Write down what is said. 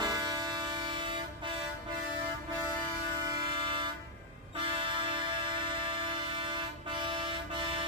(no speech)